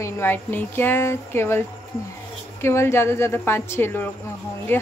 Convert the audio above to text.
Invite नहीं किया है, केवल ज़्यादा से ज़्यादा 5-6 लोग होंगे।